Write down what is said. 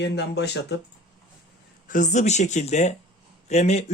Yeniden başlatıp hızlı bir şekilde RAM'i.